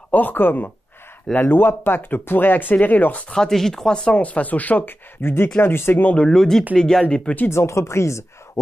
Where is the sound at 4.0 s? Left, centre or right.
Left.